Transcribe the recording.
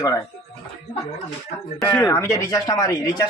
করায়। হ্যাঁ, আমি যে রিচার্জটা মারি, রিচার্জ।